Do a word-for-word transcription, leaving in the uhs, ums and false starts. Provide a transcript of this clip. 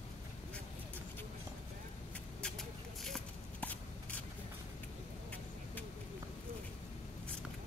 Yeah, you see when I come back, your wife does it.